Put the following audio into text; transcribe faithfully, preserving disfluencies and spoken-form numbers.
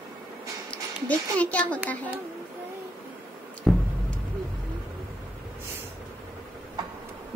देखते हैं क्या होता है।